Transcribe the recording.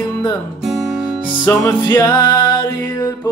Vinden som en fjäril.